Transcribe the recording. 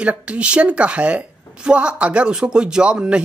Electrician का है वह अगर उसको कोई जॉब नहीं।